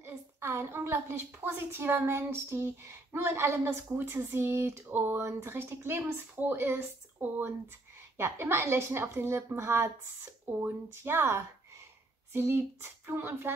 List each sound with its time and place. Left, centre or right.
0.0 s a woman's voice: right